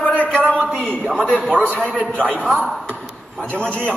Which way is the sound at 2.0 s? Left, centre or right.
Left.